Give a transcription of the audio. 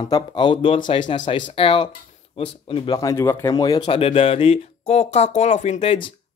Mantap, outdoor size-nya size L. Terus ini belakangnya juga camo ya. Terus ada dari Coca-Cola vintage.